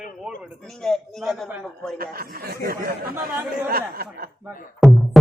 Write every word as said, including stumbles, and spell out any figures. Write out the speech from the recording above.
நீங்க நீங்க எந்த ரூமுக்கு போறீங்க? அம்மா வாங்க, போகலாம். வாங்க.